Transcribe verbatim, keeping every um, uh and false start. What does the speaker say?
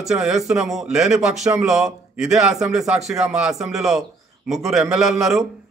చేస్తున్నాము. లేని పక్షంలో ఇదే అసెంబ్లీ సాక్షిగా మా అసెంబ్లీలో ముగ్గురు ఎమ్మెల్యేలు ఉన్నారు.